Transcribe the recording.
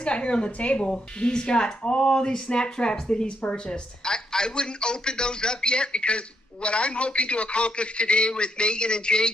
Got here on the table, he's got all these snap traps that he's purchased. I wouldn't open those up yet because what I'm hoping to accomplish today with Megan and Jay.